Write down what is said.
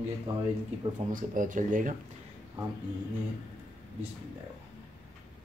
तो हमें इनकी परफॉर्मेंस का पता चल जाएगा। हम इन्हें बिस्मिल्लाह।